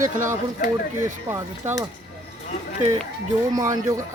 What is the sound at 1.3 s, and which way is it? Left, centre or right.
Speech, centre.